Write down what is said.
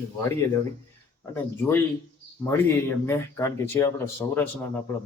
વાડીએ જ આવી અને જોઈ મળીએ એમને, કારણ કે છે આપણા સૌરાષ્ટ્રના આપણા.